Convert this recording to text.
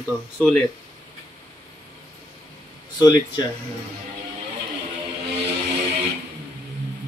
To. Sulit. Sulit siya.